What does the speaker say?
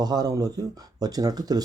వ్యవహారంలోకి వచ్చినట్టు తెలుస్తోంది.